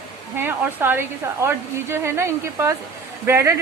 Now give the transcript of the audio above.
हैं और सारे के साथ। और ये जो है ना इनके पास ब्राइडल।